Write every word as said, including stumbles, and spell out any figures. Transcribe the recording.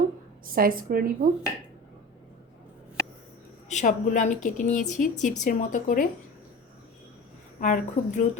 Size করে নিব। সবগুলো আমি কেটে নিয়েছি চিপসের মতো করে। আর খুব দ্রুত।